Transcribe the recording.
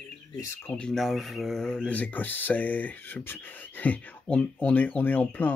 Les Scandinaves, les Écossais, on est en plein.